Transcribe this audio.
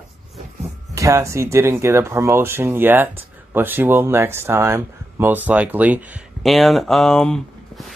Cassie didn't get a promotion yet, but she will next time, most likely. And,